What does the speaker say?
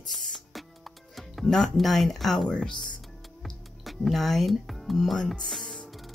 Not 9 hours, 9 months.